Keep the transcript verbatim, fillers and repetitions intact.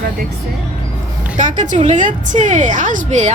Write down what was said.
দেখছে। কাকা চলে যাচ্ছে, আসবে।